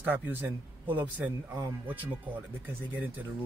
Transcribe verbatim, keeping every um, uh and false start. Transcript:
Stop using pull-ups and um whatchamacallit, because they get into the root.